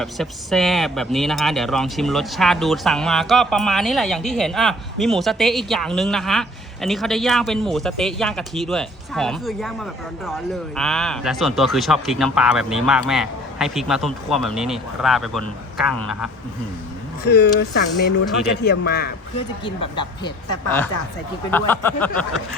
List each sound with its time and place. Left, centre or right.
0.0 s a man's voice: centre
17.2 s speech: left
19.6 s speech: centre
20.7 s a sound: centre